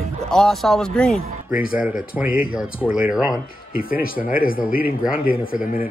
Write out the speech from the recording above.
All I saw was green. Griggs added a 28-yard score later on. He finished the night as the leading ground gainer for the Minutemen.